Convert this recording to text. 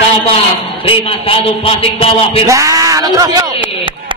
Terima satu passing bawah. Nah, terus yuk.